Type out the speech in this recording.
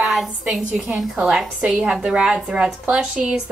Radz things you can collect. So you have the Radz plushies,